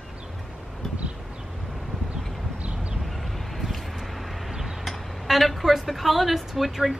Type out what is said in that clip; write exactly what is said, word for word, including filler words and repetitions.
And of course, the colonists would drink